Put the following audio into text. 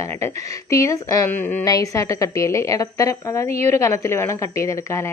തീരെ നൈസായിട്ട് കട്ട് ചെയ്യല്ലേ, ഇടത്തരം, അതായത് ഈ ഒരു കനത്തിൽ വേണം കട്ട് ചെയ്തെടുക്കാനായിട്ട്.